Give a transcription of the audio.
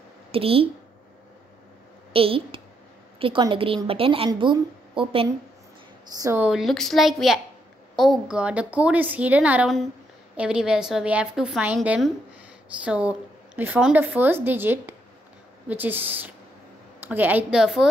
3, 8. Click on the green button and boom, open. So looks like we are, oh god, the code is hidden around everywhere, so we have to find them. So we found the first digit, which is okay. The